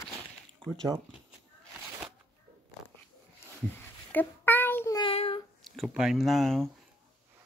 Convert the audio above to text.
Good job. Goodbye now. Goodbye now.